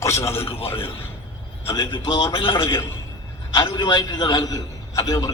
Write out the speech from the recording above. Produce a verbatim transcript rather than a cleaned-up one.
കുറച്ച് നാളുകൾക്ക് പറഞ്ഞത് അദ്ദേഹത്തിന് ഇപ്പോൾ ഓർമ്മയില്ല കിടക്കുകയാണ്. ആരോഗ്യമായിട്ടിരുന്ന കാലത്ത് അദ്ദേഹം പറഞ്ഞു.